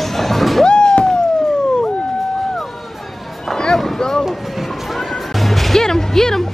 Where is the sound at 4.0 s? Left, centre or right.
Centre.